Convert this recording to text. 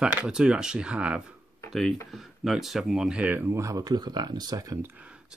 In fact, I do actually have the Note7 one here, and we'll have a look at that in a second. So